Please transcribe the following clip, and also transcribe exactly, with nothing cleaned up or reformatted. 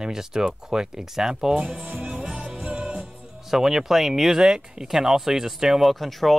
Let me just do a quick example. So when you're playing music, you can also use a steering wheel control.